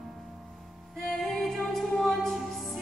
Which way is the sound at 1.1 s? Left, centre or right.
Centre.